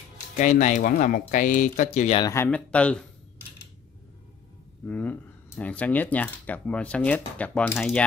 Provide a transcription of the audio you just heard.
Cây này vẫn là một cây có chiều dài là 2,4 m. Hàng sáng ít nha, carbon sáng ít, carbon hai da.